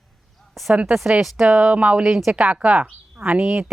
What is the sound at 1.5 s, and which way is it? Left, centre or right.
Speech, centre.